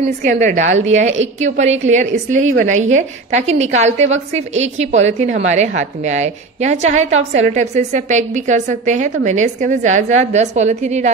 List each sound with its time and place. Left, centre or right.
0.0 s a woman's voice: right